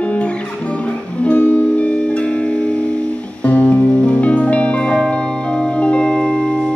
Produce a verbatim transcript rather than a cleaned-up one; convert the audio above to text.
(no speech)